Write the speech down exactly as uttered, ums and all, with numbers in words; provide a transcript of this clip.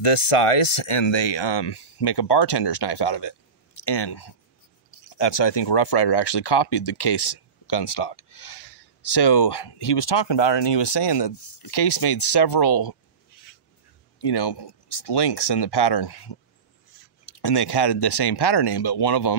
This size, and they um, make a bartender's knife out of it. And that's, I think Rough Rider actually copied the Case gunstock. So he was talking about it, and he was saying that Case made several, you know, links in the pattern, and they had the same pattern name, but one of them